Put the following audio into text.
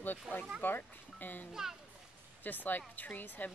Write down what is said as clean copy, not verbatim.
Look like bark, and just like trees have